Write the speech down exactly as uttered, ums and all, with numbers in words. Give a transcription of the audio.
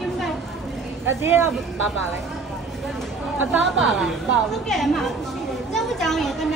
အသေးကပါပါလဲအသားပါလားပါ ဟုတ်ကဲ့အမကျုပ်အကြောင်းရက။